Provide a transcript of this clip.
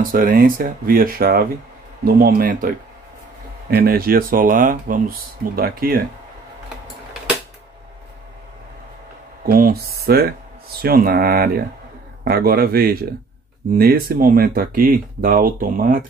Transferência via chave. No momento aí, energia solar, vamos mudar aqui, é concessionária. Agora veja, nesse momento aqui da automática.